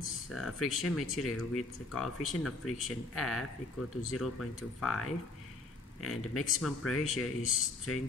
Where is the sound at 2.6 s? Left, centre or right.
Left.